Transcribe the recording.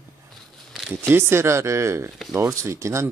DSLR을 넣을 수 있긴 한데.